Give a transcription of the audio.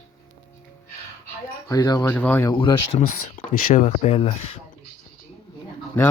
Hayda var ya, uğraştığımız işe bak beyler. Ne?